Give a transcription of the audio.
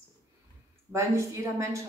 Weil nicht jeder Mensch